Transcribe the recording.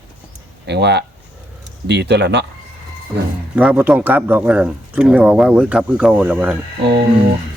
เห็นว่าดีตัวละเนาะ ว่าบ่ต้องกลับดอกว่าซั่นซุมไม่ออกว่าเว้ยกลับคือเก่าแล้วว่าซั่น โอ้